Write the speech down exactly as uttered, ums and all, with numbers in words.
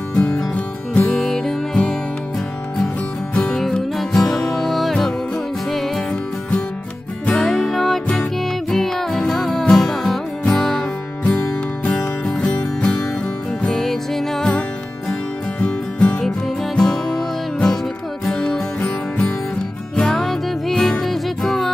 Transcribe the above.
भीड़ में यूं न छोड़ो मुझे, घर लौट के भी आना पाऊँ माँ। भेजना इतना दूर मुझको तू, याद भी तुझको।